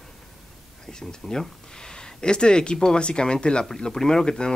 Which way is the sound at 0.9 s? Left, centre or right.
Centre.